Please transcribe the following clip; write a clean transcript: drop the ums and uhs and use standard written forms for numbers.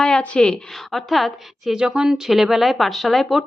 আছে। অর্থাৎ সে যখন ছেলেবেলায় পাঠশালায় পড়ত।